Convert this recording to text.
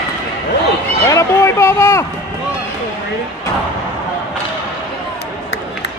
Atta boy, Bubba!